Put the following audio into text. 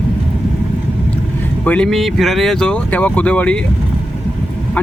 पहिले मी फिरायला यायचो तेव्हा कुदळवाडी.